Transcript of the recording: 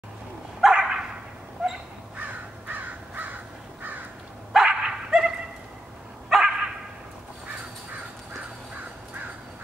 (no speech)